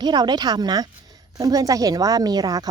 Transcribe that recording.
ที่เราได้ทำนะ เพื่อนๆจะเห็นว่ามีรา